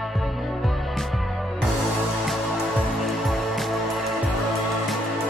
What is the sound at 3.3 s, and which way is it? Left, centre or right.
Music, centre.